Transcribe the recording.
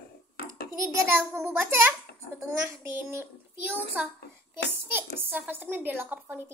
Ini dia dalam kamu baca ya. Setengah di ini view so spesifik di lokal.